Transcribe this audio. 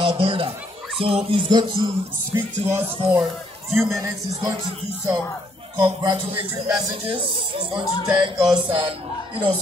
Alberta. So he's going to speak to us for a few minutes. He's going to do some congratulatory messages. He's going to thank us and.